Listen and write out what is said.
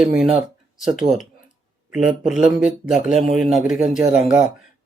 मिळणार सत्वर. प्रलंबित दाखल्यामुळे नागरिकांच्या रांगा.